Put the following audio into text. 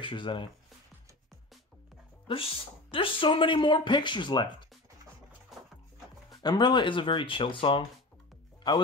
Pictures in it. There's so many more pictures left. Umbrella is a very chill song. I